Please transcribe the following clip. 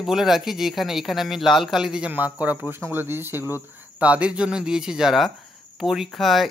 বলে রাখি যে এখানে আমি লাল কালিতে যে মার্ক করা প্রশ্নগুলো দিয়েছি সেগুলো তাদের জন্য দিয়েছি যারা পরীক্ষায়।